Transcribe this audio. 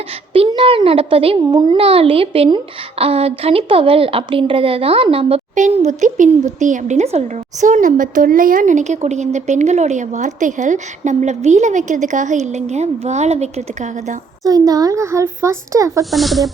பின்னால் நடப்பதை முன்னாலே பெண் கணிப்பவள் அப்படின்றத தான் நம்ம பெண் புத்தி பின் புத்தி அப்படின்னு சொல்கிறோம். ஸோ நம்ம தொல்லையாக நினைக்கக்கூடிய இந்த பெண்களுடைய வார்த்தைகள் நம்மளை வீழ வைக்கிறதுக்காக இல்லைங்க, வாழ வைக்கிறதுக்காக தான். ஸோ இந்த alcohol first affect பண்ணக்கூடிய